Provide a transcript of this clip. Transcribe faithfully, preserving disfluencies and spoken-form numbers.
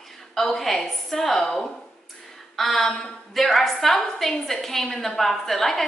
Okay, so um, there are some things that came in the box that, like I